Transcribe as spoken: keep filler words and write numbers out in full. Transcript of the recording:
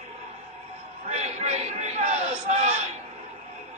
Free, free, free Palestine!